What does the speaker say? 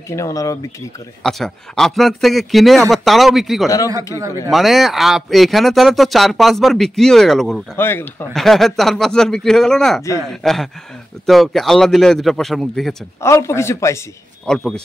কিনে ওনারাও বিক্রি করে। আচ্ছা, আপনার থেকে কিনে আবার তারাও বিক্রি করে? তারাও বিক্রি করে। মানে এখানে তাহলে তো 4-5 বার বিক্রি হয়ে গেল গরুটা। হয়ে গেল। 4-5 বার বিক্রি হয়ে গেল না? তো আল্লাহ দিলে দুটো পয়সার মুখ দেখেছেন? অল্প কিছু পাইছি। অল্প কিছু।